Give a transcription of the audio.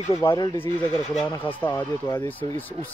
कोई viral disease अगर खुदा न खास्ता आ जाए तो आ जाए। इस।